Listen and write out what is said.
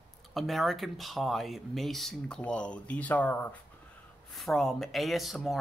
American Pie Mason Glow. These are from ASMR.